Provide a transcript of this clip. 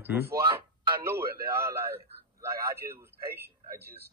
Before I knew it, I just was patient. I just.